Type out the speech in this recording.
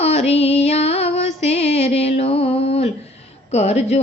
ફરી આવશે રે લોલ. કરજો.